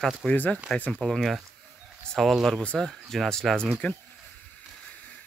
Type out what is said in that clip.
Tarqatib qo'yingizlar. Tayson polvonga savollar bo'lsa, jo'natishlaringiz mumkin.